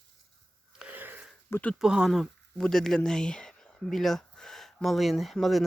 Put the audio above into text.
Бо тут погано буде для неї біля малини. Малина.